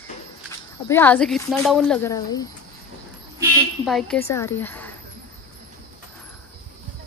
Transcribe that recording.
अभी यहाँ से कितना डाउन लग रहा है भाई, बाइक कैसे आ रही है?